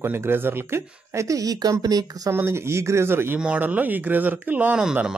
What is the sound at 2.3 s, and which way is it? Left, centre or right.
Speech, right.